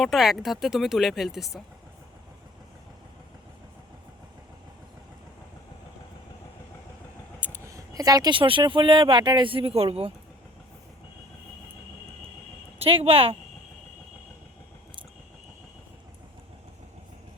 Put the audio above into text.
ওটা এক ধাতে তুমি তুলে ফেলতেছো। কালকে সর্ষের ফুলের বাটা রেসিপি করব, ঠিক বা?